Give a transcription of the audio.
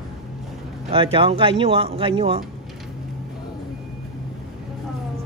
Cov nqaij nyuj, nqaij nyuj.